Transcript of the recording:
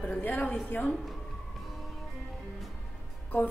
Pero el día de la audición.